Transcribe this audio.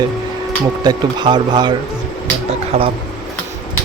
মুখটা একটু ভার ভার, মনটা খারাপ।